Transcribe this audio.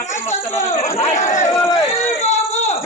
జై బాబు.